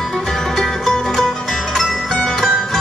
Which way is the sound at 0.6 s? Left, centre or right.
Centre.